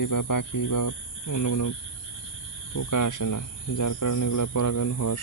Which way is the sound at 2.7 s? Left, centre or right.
Left.